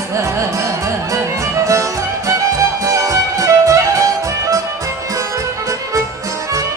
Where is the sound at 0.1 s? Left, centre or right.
Right.